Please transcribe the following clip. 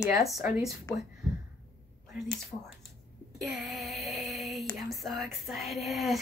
Yes, are these, what are these for? Yay, I'm so excited.